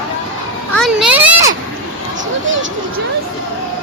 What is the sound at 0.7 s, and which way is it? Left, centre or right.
Speech, centre.